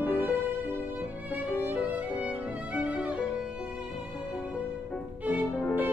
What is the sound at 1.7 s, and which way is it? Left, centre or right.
Violin, right.